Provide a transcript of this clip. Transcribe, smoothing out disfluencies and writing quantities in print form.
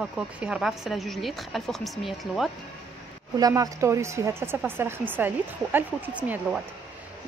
كوك فيها 4.2 لتر 1500 الواط، و la marque توريس فيها 3.5 لتر و 1300 الواط.